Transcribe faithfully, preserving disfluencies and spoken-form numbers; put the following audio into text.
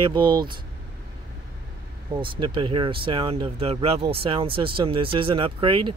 Enabled. Little snippet here of sound of the Revel sound system. This is an upgrade.